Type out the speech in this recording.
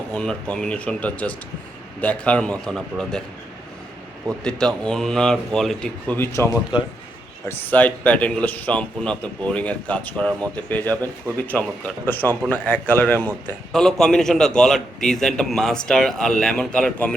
ওনার কম্বিনেশনটা জাস্ট দেখার মতন। আপনারা দেখেন, প্রত্যেকটা ওনার কোয়ালিটি খুবই চমৎকার। আর সাইড প্যাটার্নগুলো সম্পূর্ণ আপনি বোরিংয়ের কাজ করার মধ্যে পেয়ে যাবেন, খুবই চমৎকার। আপনার সম্পূর্ণ এক কালারের মধ্যে হলো কম্বিনেশনটা, গলার ডিজাইনটা মাস্টার আর lemon colour.